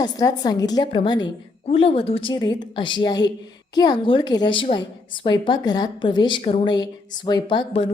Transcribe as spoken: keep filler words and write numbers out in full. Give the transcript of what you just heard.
शास्त्रात सांगितल्याप्रमाणे कुलवधूची रीत अशी आहे की आंघोळ केल्याशिवाय स्वयंपाकघरात प्रवेश करू नये. स्वयंपाक बनवू.